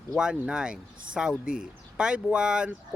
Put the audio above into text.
19, Saudi 51.